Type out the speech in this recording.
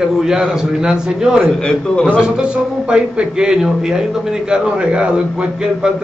Guyana, Surinam, señores. Nosotros somos un país pequeño y hay un dominicano regado en cualquier parte.